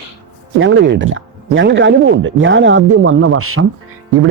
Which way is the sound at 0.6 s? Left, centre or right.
Right.